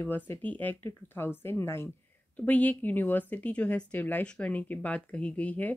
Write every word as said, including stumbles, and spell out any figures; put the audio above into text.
University Act two thousand nine. तो भाई ये एक यूनिवर्सिटी जो है स्टेबलाइज करने के बाद कही गई है।